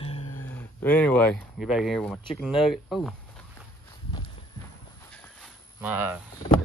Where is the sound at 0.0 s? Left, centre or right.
Centre.